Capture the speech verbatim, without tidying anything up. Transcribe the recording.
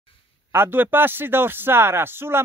A due passi da Orsara, sulla